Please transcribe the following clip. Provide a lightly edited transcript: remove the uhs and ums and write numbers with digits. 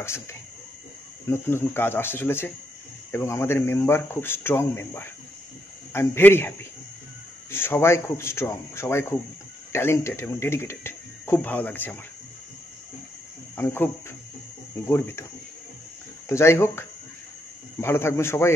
প্রোডাকশনকে। নতুন নতুন কাজ আসতে চলেছে এবং আমাদের মেম্বার খুব strong member. I am very happy. সবাই খুব স্ট্রং, সবাই খুব ট্যালেন্টেড এবং ডেডিকেটেড। খুব ভালো লাগছে আমার, আমি খুব গর্বিত। তো যাই হোক, ভালো থাকবেন সবাই।